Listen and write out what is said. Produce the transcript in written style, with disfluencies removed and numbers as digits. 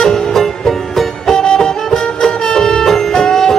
(no speech)